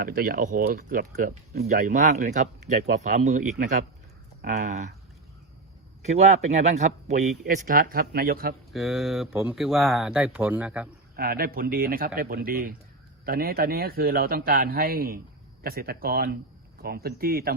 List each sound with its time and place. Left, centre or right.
0.0 s speech: right
6.1 s speech: right
8.7 s speech: centre
11.2 s speech: right